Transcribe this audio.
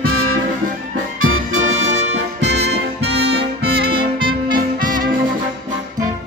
(no speech)